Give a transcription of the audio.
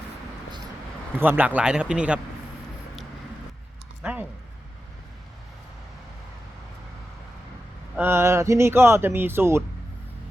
มีความหลากหลายนะครับที่นี่ครับ นั่ง ที่นี่ก็จะมีสูตร